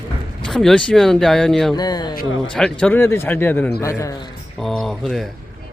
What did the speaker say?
참 열심히 하는데 아연이 형. 네. 저런 애들이 잘 돼야 되는데. 맞아요. 그래.